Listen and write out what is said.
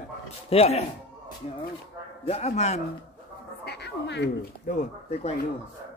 Thế ạ? Dã man. Dã man. Ừ, đâu rồi? Tay quay đâu rồi?